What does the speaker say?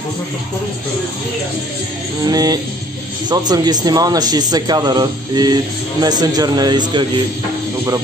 Защото съм ги снимал на 60 кадъра и Месенджер не иска да ги обработи.